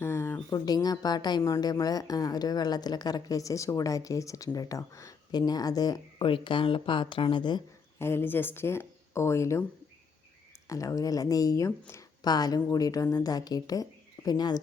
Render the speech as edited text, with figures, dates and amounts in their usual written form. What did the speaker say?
Pudding അപ്പോൾ ആ time കൊണ്ട് നമ്മൾ ഒരു വെള്ളത്തിലൊക്കെ ഇറക്കി വെച്ച് ചൂടാക്കി വെച്ചിട്ടുണ്ട് കേട്ടോ. പിന്നെ അത് ഒഴിക്കാനുള്ള പാത്രമാണിത്. അതിൽ ജസ്റ്റ് ഓയിലും, അല്ല ഓയിലല്ല, നെയ്യും പാലും കൂടിയിട്ടൊന്ന് ഇതാക്കിയിട്ട് പിന്നെ അത്.